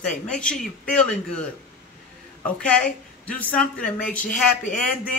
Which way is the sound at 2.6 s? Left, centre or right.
Centre.